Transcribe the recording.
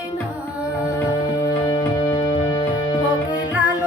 না। ফকির।